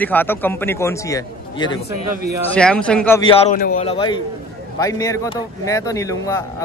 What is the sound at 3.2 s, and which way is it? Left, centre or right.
A man's voice, left.